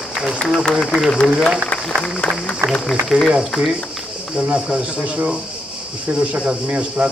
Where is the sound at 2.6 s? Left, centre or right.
Right.